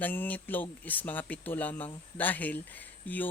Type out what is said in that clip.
Nangingitlog is mga 7 lamang dahil